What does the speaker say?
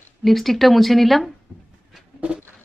লিপস্টিকটা মুছে নিলাম।